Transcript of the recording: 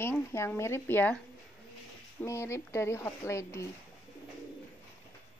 Yang mirip ya, mirip dari Hot Lady.